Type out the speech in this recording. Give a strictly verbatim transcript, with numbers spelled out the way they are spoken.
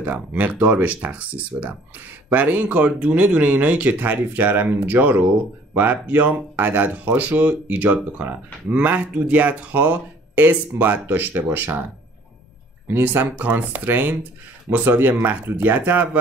بدم، مقدار بهش تخصیص بدم. برای این کار دونه دونه اینایی که تعریف کردم اینجا رو باید بیام عددهاشو ایجاد بکنم. محدودیت ها اسم باید داشته باشن. می‌نویسم constraint مساوی محدودیت.